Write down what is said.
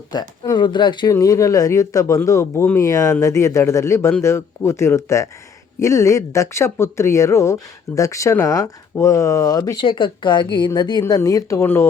ರುದ್ರಾಕ್ಷಿ ನೀರಿನಲ್ಲಿ ಹರಿಯುತ್ತಾ ಬಂದು ಭೂಮಿಯ ನದಿಯ ದಡದಲ್ಲಿ ಬಂದು ಕೂತಿರುತ್ತೆ. ಇಲ್ಲಿ ದಕ್ಷ ಪುತ್ರಿಯರು ದಕ್ಷನ ಅಭಿಷೇಕಕ್ಕಾಗಿ ನದಿಯಿಂದ ನೀರು ತಗೊಂಡು.